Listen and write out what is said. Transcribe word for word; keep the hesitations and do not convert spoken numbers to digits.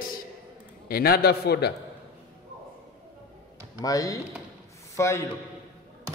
Another folder, my file.